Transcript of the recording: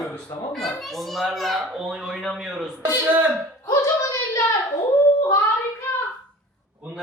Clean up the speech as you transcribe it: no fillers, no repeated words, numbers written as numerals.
Tamam mı? Bunlarla oynamıyoruz. Kocaman eller. Oo, harika. Bunlar